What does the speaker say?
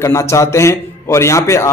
करना चाहते हैं और यहाँ पे।